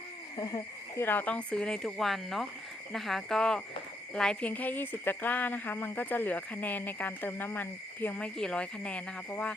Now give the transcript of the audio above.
ที่เราต้องซื้อในทุกวันเนาะนะคะ ก็ ไลฟ์เพียงแค่ 20 ตะกร้านะคะ มันก็จะเหลือคะแนนในการเติมน้ำมันเพียงไม่กี่ร้อยคะแนนนะคะ เพราะว่า